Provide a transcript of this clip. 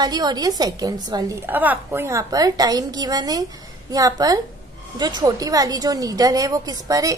वाली और ये सेकंड्स वाली। अब आपको यहाँ पर टाइम गिवन है, यहाँ पर जो छोटी वाली जो नीडल है वो किस पर है?